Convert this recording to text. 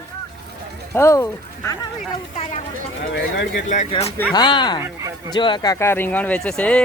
હો. હા, જો આ કાકા રીંગણ વેચે છે.